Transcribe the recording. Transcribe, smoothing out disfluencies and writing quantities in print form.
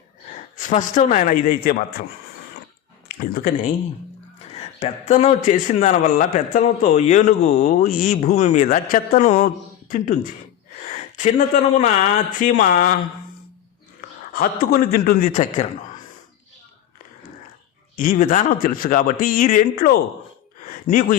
స్పష్టం నాయన ఇదైతే మాత్రం. ఎందుకని పెత్తనం చేసిన దానివల్ల పెత్తనంతో ఏనుగు ఈ భూమి మీద చెత్తను తింటుంది. చిన్నతనమున చీమ హత్తుకొని తింటుంది చక్కెరను. ఈ విధానం తెలుసు కాబట్టి ఈ రెంట్లో నీకు.